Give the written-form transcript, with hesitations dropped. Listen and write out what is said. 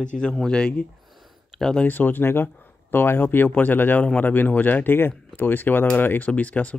चीज़ें हो जाएगी, ज़्यादा नहीं सोचने का। तो I hope ये ऊपर चला जाए और हमारा विन हो जाए, ठीक है। तो इसके बाद अगर 120 के आसपास।